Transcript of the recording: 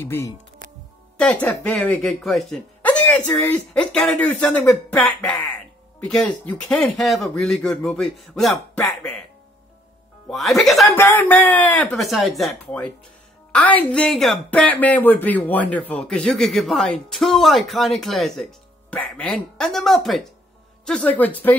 Be? That's a very good question. And the answer is, it's gotta do something with Batman. Because you can't have a really good movie without Batman. Why? Because I'm Batman! But besides that point, I think a Batman would be wonderful because you could combine two iconic classics, Batman and the Muppets. Just like when Space